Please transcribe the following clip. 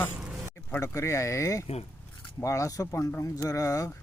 फडकरे आहे. बाळासो पांडुरंग जरग.